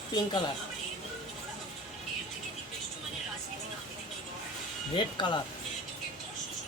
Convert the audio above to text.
Pink colour, red colour.